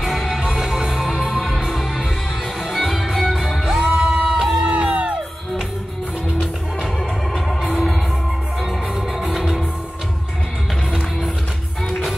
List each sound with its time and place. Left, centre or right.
0.0 s music: centre
1.0 s music: centre; by 4.4 s right
4.4 s crowd: centre
4.6 s music: right
9.3 s music: centre